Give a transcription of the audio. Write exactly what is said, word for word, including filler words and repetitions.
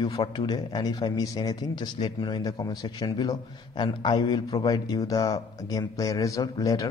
For today, and if I miss anything, just let me know in the comment section below, and I will provide you the gameplay result later.